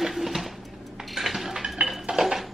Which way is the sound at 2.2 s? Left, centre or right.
Centre.